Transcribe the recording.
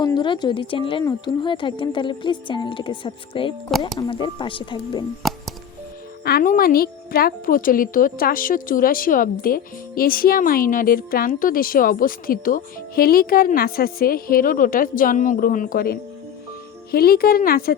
বন্ধুরা, যদি চ্যানেলে নতুন হয়ে থাকেন তাহলে প্লিজ চ্যানেলটিকে সাবস্ক্রাইব করে আমাদের পাশে থাকবেন। আনুমানিক প্রাক প্রচলিত 484 অব্দে এশিয়া মাইনরের প্রান্তদেশে অবস্থিত হেলিকারনাসাসে হেরোডোটাস জন্মগ্রহণ করেন। হেলিকারনাসাস।